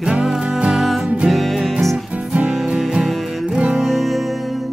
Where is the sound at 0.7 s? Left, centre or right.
Centre.